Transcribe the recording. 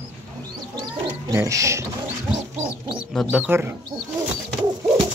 ماشي، ده الذكر.